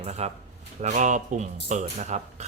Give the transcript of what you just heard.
นะครับ แล้วก็ปุ่มเปิดนะครับ